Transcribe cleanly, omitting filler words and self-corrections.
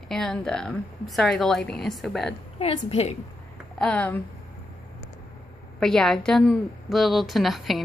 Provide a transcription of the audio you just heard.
And I'm sorry the lighting is so bad. There's a pig. But yeah, I've done little to nothing.